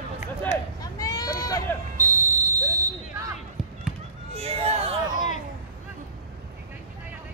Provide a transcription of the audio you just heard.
Nasir. Kami dia.